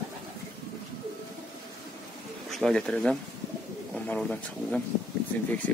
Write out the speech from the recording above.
Quşları gətirəcəm. Onları oradan çıxardacağam. Dezinfeksiya.